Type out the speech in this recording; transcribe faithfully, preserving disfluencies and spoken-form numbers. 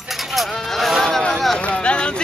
Nada, nada, nada.